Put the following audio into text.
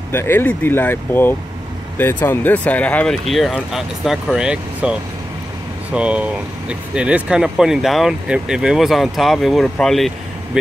The LED light bulb that's on this side, I have it here. It's not correct, so it is kind of pointing down. If it was on top, it would have probably